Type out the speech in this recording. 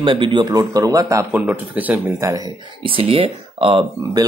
मैं video upload करूंगा तो आपको नोटिफिकेशन मिलता रहे, इसलिए बेल।